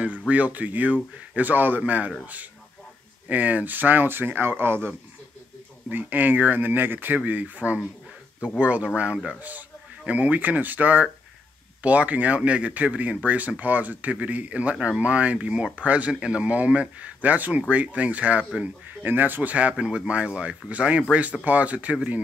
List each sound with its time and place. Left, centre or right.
0.3 s speech: right
3.3 s speech: right
9.3 s speech: right